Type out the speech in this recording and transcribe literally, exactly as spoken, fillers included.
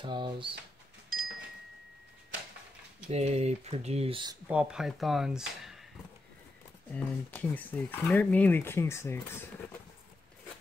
They produce ball pythons and king snakes, mainly king snakes.